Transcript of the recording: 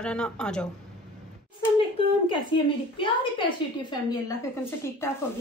ना आ जाओ। अस्सलाम वालेकुम, कैसी है मेरी प्यारी प्यारी यूट्यूब फैमिली? अल्लाह के हुक्म से ठीक ठाक होगी।